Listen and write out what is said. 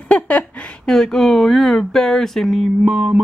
You're like, oh, you're embarrassing me, mama.